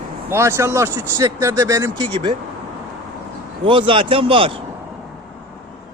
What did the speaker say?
Maşallah şu çiçekler de benimki gibi. O zaten var.